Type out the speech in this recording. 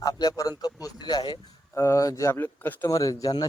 आपल्यापर्यंत पोहोचलेली आहे. जे आपले कस्टमर आहेत ज्यांना.